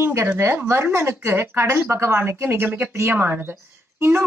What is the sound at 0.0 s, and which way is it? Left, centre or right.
A woman's voice, right.